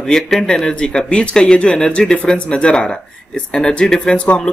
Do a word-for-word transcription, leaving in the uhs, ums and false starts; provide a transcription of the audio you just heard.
Reactant energy का बीच का ये जो एनर्जी डिफरेंस नजर आ रहा है, इस एनर्जी डिफरेंस को हम लोग।